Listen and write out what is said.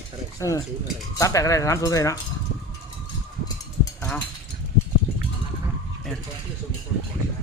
เออ 38ก็ได้30ก็ได้เนาะ เอา เนี่ย